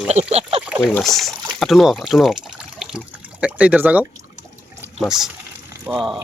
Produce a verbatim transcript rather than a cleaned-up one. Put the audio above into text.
কই মাছ? আটু নাও, আটু নাও। এইটার জায়গাও মাছ।